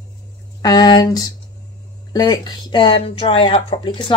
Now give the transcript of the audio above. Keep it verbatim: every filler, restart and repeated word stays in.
And let it um, dry out properly, because